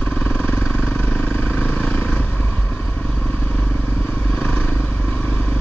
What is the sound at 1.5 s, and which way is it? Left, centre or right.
Vehicle, centre.